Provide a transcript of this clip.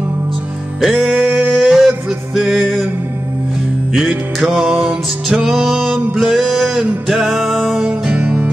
Everything, it comes tumbling down.